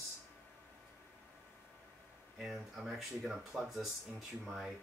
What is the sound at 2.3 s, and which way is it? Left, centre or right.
Speech, centre.